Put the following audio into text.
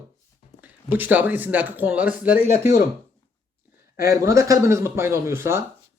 Bu kitabın içindeki konuları sizlere iletiyorum. Eğer buna da kalbiniz mutmain olmuyorsa